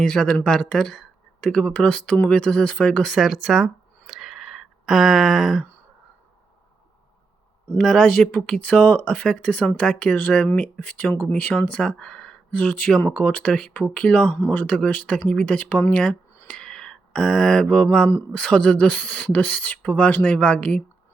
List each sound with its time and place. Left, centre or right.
0.0 s speech: centre
3.2 s a sound: centre
7.8 s speech: centre
12.5 s speech: centre
16.5 s a sound: centre
18.3 s speech: centre